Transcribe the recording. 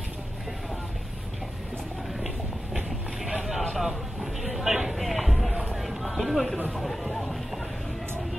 はい。どこが一番？